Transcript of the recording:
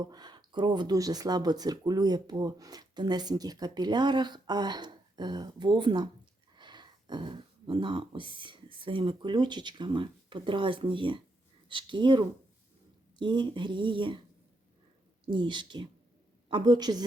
Кров дуже слабо циркулює по тонесеньких капілярах, а вовна, вона ось своїми колючечками подразнює шкіру і гріє ніжки. Або якщо